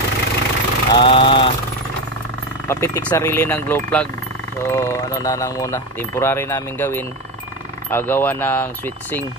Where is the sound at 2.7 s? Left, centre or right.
Centre.